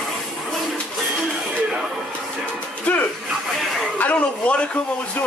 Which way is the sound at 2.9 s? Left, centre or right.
Left.